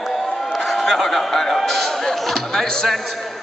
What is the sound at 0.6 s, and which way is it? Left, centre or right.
A man's voice, centre.